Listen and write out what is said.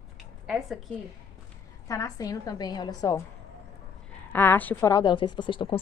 Essa aqui tá nascendo também, olha só. A haste floral dela, não sei se vocês estão conseguindo.